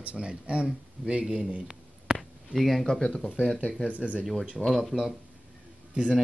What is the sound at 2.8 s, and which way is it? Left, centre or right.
Speech, centre.